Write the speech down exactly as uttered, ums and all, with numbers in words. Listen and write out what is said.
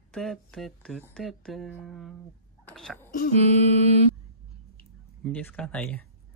ててててて。うん。いいですか、はい。